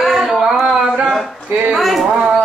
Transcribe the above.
Que lo abra, que lo abra.